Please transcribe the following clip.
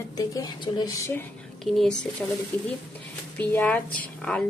থেকে চলে এসছে, কিনে এসছে, চলো দেখিয়ে দিই। পেঁয়াজ, আলু।